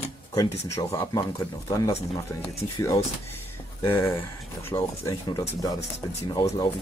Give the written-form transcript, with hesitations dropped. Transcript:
Könnt diesen Schlauch abmachen, könnt ihn auch dran lassen, das macht eigentlich jetzt nicht viel aus. Der Schlauch ist eigentlich nur dazu da, dass das Benzin rauslaufen